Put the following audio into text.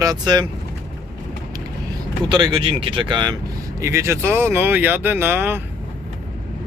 Pracę. Półtorej godzinki czekałem. I wiecie co? No jadę na